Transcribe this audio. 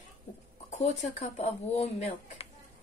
Quarter cup of warm milk.